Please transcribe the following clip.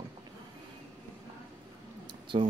So.